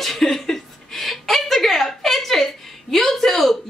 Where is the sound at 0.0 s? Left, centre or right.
Centre.